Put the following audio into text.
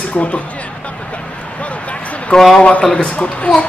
Si Cotto. Kawawa talaga si Cotto. Oh!